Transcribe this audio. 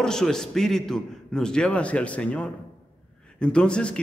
Su Espíritu nos lleva hacia el Señor. Entonces,